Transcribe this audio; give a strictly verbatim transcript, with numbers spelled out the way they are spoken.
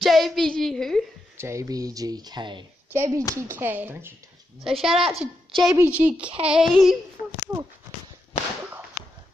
J B G who? J B G K. J B G K. Don't you touch me. So shout out to J B G K.